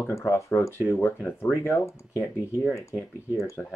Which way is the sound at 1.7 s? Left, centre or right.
Left.